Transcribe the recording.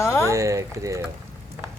네, 그래요.